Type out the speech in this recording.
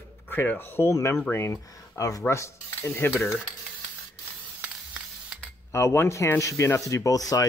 Create a whole membrane of rust inhibitor. One can should be enough to do both sides.